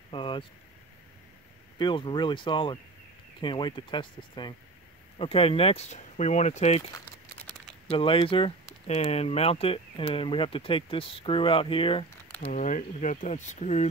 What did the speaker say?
It feels really solid. Can't wait to test this thing. Okay, next we want to take the laser and mount it, and we have to take this screw out here. All right, we got that screw.